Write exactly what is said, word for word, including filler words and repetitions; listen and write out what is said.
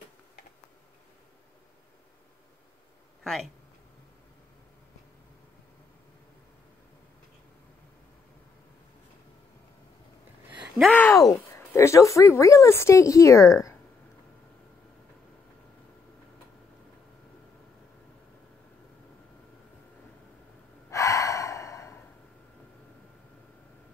Hi. No! There's no free real estate here.